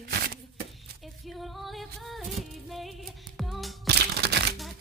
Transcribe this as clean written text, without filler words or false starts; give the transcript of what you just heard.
If you'd only believe me, don't you?